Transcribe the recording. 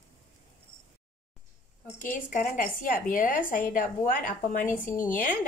Okey, sekarang dah siap ya. Saya dah buat apam manis ini ya.